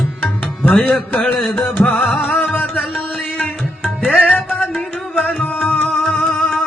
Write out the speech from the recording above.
ಭಯ ಕಳೆದ ಭಾವದಲ್ಲಿ ದೇವನಿರುವನೋ.